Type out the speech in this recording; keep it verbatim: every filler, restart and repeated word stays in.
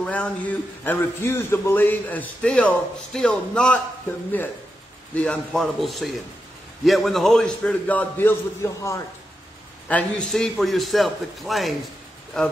Around you and refuse to believe and still, still not commit the unpardonable sin. Yet when the Holy Spirit of God deals with your heart and you see for yourself the claims of